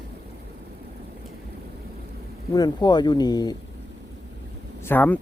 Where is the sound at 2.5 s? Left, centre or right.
Centre.